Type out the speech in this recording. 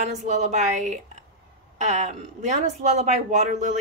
Liana's Lullaby Waterlily.